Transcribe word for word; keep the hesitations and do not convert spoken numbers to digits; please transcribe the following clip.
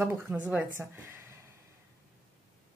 Забыл, как называется.